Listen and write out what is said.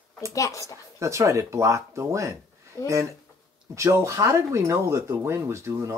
With that stuff. That's right, it blocked the wind. And Joe, how did we know that the wind was doing